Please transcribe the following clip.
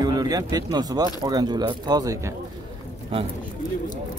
Yo'l yurgan, пятно si bor, qolgan joylari toza ekan. Mana.